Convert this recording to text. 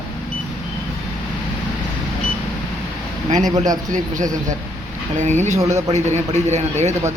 Manifold absolute pressure sensor. அதில் எனக்கு English உள்ளதை படிக்க தெரியும், அந்த எழுத்தை பார்த்து.